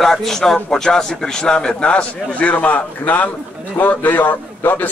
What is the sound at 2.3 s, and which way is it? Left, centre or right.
A man's voice, left.